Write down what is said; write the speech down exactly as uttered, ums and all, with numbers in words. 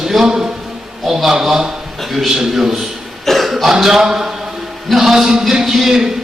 Onlarla görüşebiliyoruz. Ancak ne hazindir ki.